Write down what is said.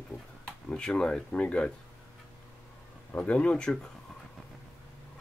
Тут начинает мигать огонечек.